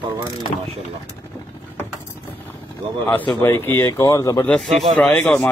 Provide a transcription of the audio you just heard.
परवाह नहीं है माशाअल्लाह। आसिफ भाई की एक और ज़बरदस्त स्ट्राइक और।